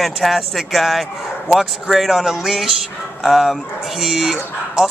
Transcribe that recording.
Fantastic guy, walks great on a leash. He also